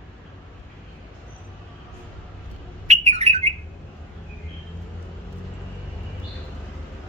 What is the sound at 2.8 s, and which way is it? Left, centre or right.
Bird, right.